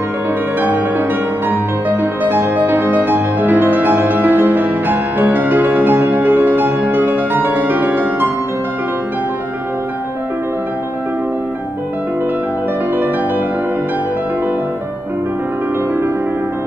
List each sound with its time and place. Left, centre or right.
0.6 s music: right